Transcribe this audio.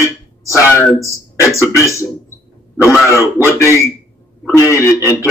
Science exhibition, no matter what they created in